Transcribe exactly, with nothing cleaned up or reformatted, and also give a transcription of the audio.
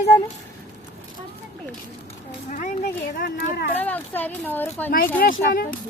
ఇందాక ఏదో అన్నావురా. ఎప్పుడో ఒకసారి నోరు కొంచెం మైగ్రేషన్ అని.